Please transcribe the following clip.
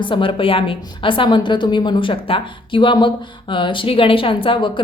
समर्पयामी असा मंत्र तुम्ही म्हणू शकता किंवा मग श्री गणेशांचा वक्र.